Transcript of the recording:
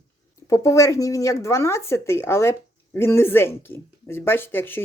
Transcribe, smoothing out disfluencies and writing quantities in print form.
По поверхні він як 12-й, але він низенький. Ось бачите, якщо